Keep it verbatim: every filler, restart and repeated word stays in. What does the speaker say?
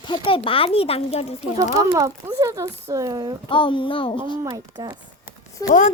댓글 많이 남겨주세요. 어, 잠깐만, 부셔졌어요. 이렇게. Oh no. Oh my god. 어,